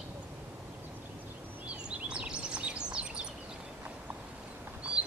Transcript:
(no speech)